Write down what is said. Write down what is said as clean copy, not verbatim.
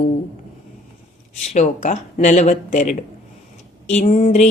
ಶ್ಲೋಕ 42.